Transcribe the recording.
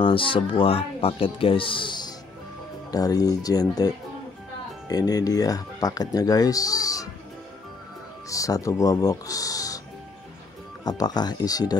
Sebuah paket guys dari JNT. Ini dia paketnya guys, satu buah box. Apakah isi dari